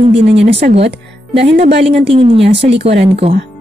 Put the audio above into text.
Hindi na niya nasagot dahil nabaling ang tingin niya sa likuran ko.